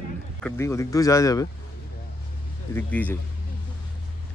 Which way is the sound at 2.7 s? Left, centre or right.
Centre.